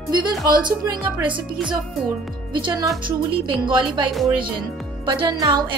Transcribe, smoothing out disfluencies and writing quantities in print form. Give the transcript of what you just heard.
We will also bring up recipes of food which are not truly Bengali by origin but are now